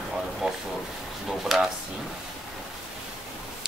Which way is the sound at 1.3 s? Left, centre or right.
Centre.